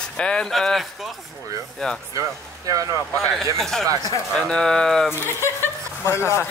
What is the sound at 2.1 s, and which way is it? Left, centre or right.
Speech, right.